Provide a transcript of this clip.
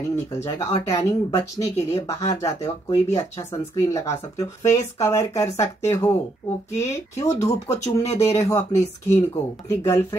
निकल जाएगा। और टैनिंग बचने के लिए बाहर जाते वक्त कोई भी अच्छा सनस्क्रीन लगा सकते हो, फेस कवर कर सकते हो। ओके, क्यों धूप को चूमने दे रहे हो अपने स्किन को? अपनी गर्लफ्रेंड।